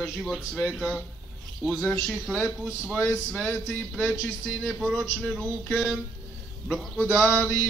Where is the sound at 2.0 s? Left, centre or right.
Centre.